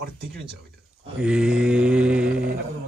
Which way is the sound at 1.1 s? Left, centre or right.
Centre.